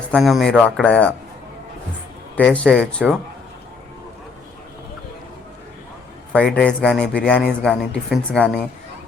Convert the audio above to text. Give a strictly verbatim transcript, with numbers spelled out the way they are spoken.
ఖచ్చితంగా మీరు అక్కడ టేస్ట్ చేయొచ్చు. ఫ్రైడ్ రైస్ కానీ, బిర్యానీస్ కానీ, టిఫిన్స్ కానీ.